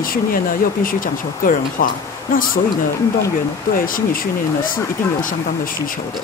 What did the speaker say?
训练呢又必须讲求个人化，那所以呢，运动员对心理训练呢是一定有相当的需求的。